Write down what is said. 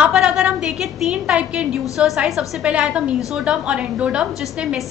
यहाँ पर अगर हम देखें तीन टाइप के इंड्यूसर्स आए। सबसे पहले आया था मीजोडर्म और एंडोडर्म, जिसने